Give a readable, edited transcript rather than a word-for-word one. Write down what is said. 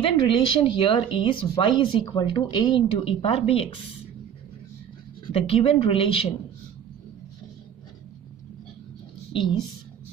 Given relation here is y is equal to a into e power bx. The given relation is